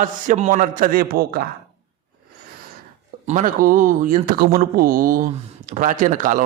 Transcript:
హాస్యం మొనర్చదే పోక. మనకు ఇంతకు మునుపు ప్రాచీన కాలం.